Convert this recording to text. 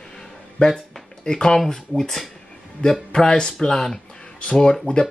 But it comes with the price plan. So with the